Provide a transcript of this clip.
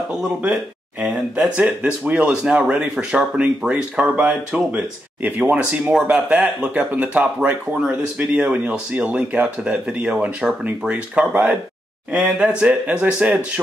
Up a little bit, and that's it. This wheel is now ready for sharpening brazed carbide tool bits. If you want to see more about that, look up in the top right corner of this video and you'll see a link out to that video on sharpening brazed carbide. And that's it. As I said,